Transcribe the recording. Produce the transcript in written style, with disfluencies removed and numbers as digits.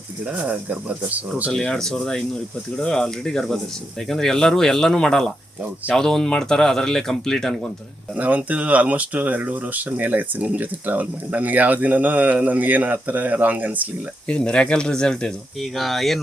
ಗಿಡ ಗರ್ಭ ಧರಿಸೋ. ಟೋಟಲ್ 2520 ಗಿಡ ಆಲ್ರೆಡಿ ಗರ್ಭ ಧರಿಸಿದೆ. ಯಾಕಂದ್ರೆ ಎಲ್ಲರೂ ಎಲ್ಲನೂ ಮಾಡಲ್ಲ, ಯಾವುದೋ ಒಂದು ಮಾಡ್ತಾರ, ಅದರಲ್ಲೇ ಕಂಪ್ಲೀಟ್ ಅನ್ಕೊಂತಾರೆ. ನಾವಂತೂ ಆಲ್ಮೋಸ್ಟ್ 2.5 ವರ್ಷ ಮೇಲೆ ಆಯ್ತು ನಿಮ್ಮ ಜೊತೆ ಟ್ರಾವೆಲ್ ಮಾಡಿ. ನಮ್ಗೆ ಯಾವ ದಿನನೂ ನಮ್ಗೇನು ಆ ಥರ ರಾಂಗ್ ಅನಿಸ್ಲಿಲ್ಲ. ಇದು ಮಿರಾಕಲ್ ರಿಸಲ್ಟ್ ಇದು. ಈಗ ಏನು?